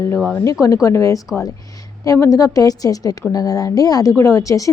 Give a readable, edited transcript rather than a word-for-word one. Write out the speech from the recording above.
అవన్నీ కొన్ని కొన్ని వేసుకోవాలి. నేను ముందుగా పేస్ట్ చేసి పెట్టుకున్నాను కదండి, అది కూడా వచ్చేసి.